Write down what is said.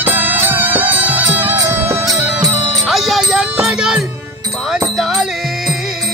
ஐயா என் மகள் பாஞ்சாலி.